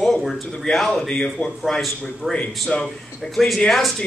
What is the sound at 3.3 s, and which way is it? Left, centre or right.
Speech, centre.